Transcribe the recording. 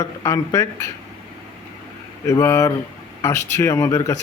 Unpack. এবার আসছি আমাদের কাছে।